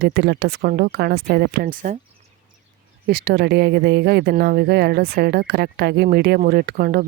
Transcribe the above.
ರೀತಿ ಲಟ್ಟಿಸ್ಕೊಂಡು ಕಾಣಿಸ್ತಾ ಇದೆ ಫ್ರೆಂಡ್ಸ್. ಇಷ್ಟು ರೆಡಿಯಾಗಿದೆ. ಈಗ ಇದನ್ನು ನಾವೀಗ ಎರಡು ಸೈಡ್ ಕರೆಕ್ಟಾಗಿ ಮೀಡಿಯಮ್ ಉರಿ ಇಟ್ಕೊಂಡು.